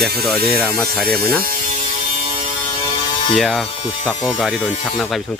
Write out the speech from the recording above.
Iako da·ode rama tariemingna ia kosako gari donchakna gita bisong.